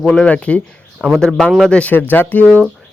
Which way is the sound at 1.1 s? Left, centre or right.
Centre.